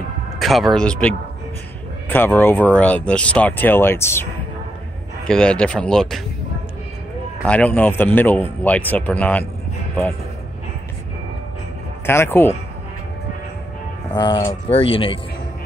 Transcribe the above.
Cover, this big cover over the stock taillights. Give that a different look. I don't know if the middle lights up or not, but kind of cool. Very unique.